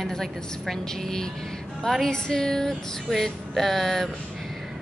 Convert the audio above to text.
And there's like this fringy bodysuit with